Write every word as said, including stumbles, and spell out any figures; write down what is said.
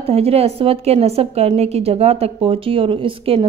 हजर अस्वद के नस्ब करने की जगह तक पहुंची और इसके।